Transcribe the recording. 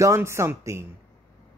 Done something.